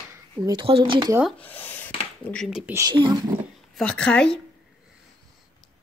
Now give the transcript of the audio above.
Ou mes trois autres GTA. Donc je vais me dépêcher. Hein. Far Cry.